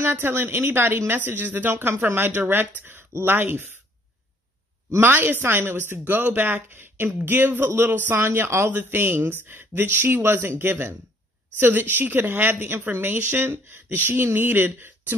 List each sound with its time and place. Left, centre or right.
0.0 s a woman's voice: right
5.0 s a woman's voice: right